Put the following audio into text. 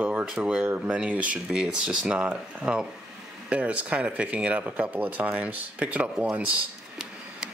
Over to where menus should be. It's just not. Oh, there, it's kind of picking it up a couple of times. Picked it up once.